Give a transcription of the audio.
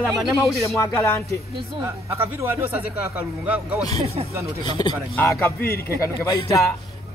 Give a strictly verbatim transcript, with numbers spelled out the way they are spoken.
Bannamawulire mwagala nte. Luzungu. Akaviiri wadde osazeko akalulu nga nga wasisiza n'oteekamu kala. Akaviiri ke kano ke bayita.